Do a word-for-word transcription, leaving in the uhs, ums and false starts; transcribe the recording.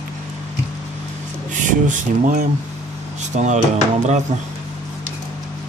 Все, снимаем, устанавливаем обратно.